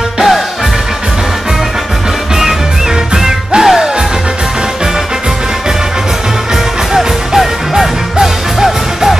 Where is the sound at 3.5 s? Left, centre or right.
Centre.